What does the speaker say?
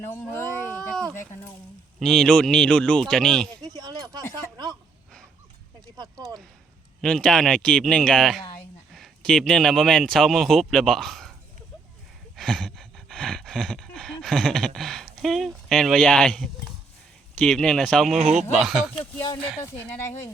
นมเฮ้ย จักสิใส่ขนม นี่รุ่น นี่รุ่นลูกเจ้านี่ คือสิเอาแล้วข้าวเช้าเนาะ จังสิพักผ่อน รุ่นเจ้าน่ะกีบหนึ่งกะ ลายน่ะ กีบหนึ่งน่ะบ่แม่นสองมือฮุบเลยบ่ แม่นบ่ยาย กีบหนึ่งน่ะสองมือฮุบบ่ เฮ้ย โตเขียวๆ เนี่ย โตเสียนะได้เฮ้ย